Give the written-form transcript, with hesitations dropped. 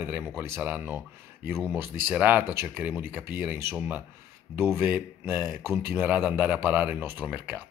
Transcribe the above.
Vedremo quali saranno i rumors di serata, cercheremo di capire insomma dove continuerà ad andare a parare il nostro mercato.